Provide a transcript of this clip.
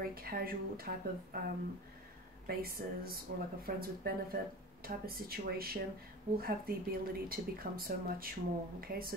Casual type of basis, or like a friends with benefit type of situation, will have the ability to become so much more, okay? So